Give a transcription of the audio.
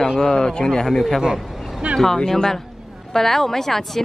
两个景点还没有开放。好，明白了。本来我们想骑。